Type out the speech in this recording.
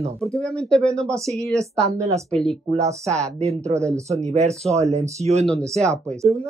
Porque obviamente Venom va a seguir estando en las películas, o sea, dentro del Sonyverso, el MCU, en donde sea, pues. Pero una